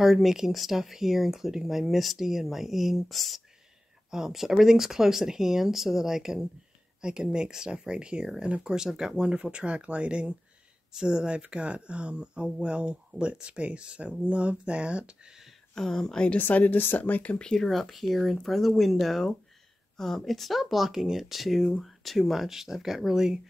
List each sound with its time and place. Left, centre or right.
0.0 s speech: centre; by 15.3 s right
15.7 s speech: centre
16.3 s speech: left
17.4 s speech: centre
17.6 s speech: centre